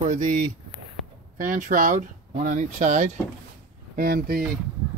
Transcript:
For the fan shroud, one on each side, and the